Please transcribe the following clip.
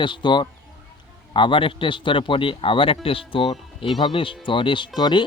স্তর, আবার একটা স্তরে পরে আবার একটা স্তর, এইভাবে স্তরে স্তরে।